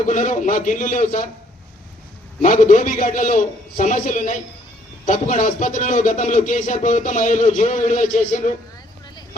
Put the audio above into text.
మాకు ఇల్లు లేవు సార్, మాకు దోబిఘాట్లలో సమస్యలు ఉన్నాయి. తప్పకుండా ఆసుపత్రిలో గతంలో కేసీఆర్ ప్రభుత్వం జీవో విడుదల చేసిండ్రు.